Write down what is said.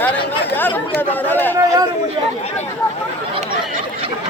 ஏற முடியாது அவரால. ஏற முடியாது.